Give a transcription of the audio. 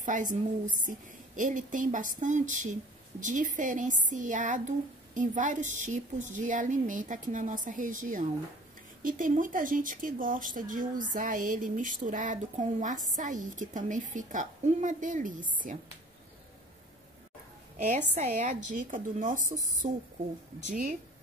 Faz mousse. Ele tem bastante diferenciado em vários tipos de alimento aqui na nossa região. E tem muita gente que gosta de usar ele misturado com o açaí, que também fica uma delícia. Essa é a dica do nosso suco de